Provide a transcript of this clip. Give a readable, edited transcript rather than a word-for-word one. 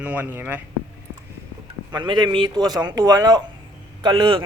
นวนเห็นไหม มันไม่ได้มีตัวสองตัวแล้ว ก็เลิก